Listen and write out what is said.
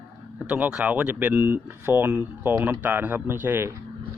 ตรงขาวๆก็จะเป็นฟองน้ำตานะครับ ไม่ใช่